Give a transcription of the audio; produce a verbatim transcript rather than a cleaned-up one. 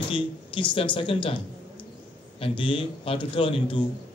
Kicks them second time, and they are to turn into.